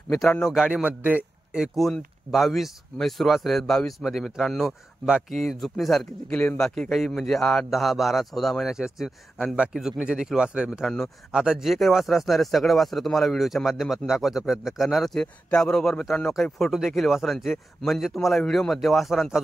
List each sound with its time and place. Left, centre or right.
0.5 s speech: centre
0.8 s speech: centre
1.8 s speech: centre
10.7 s speech: centre